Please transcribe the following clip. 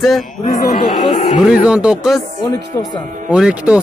119 119 12 90. 12.